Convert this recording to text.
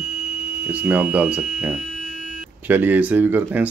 इसमें आप डाल सकते हैं। चलिए इसे भी करते हैं।